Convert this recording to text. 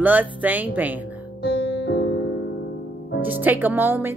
Bloodstained Banner. Just take a moment.